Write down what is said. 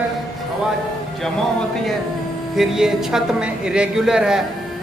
हवा जमा होती है, फिर ये छत में इरेगुलर है।